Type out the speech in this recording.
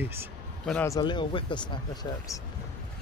When I was a little whippersnapper, chaps.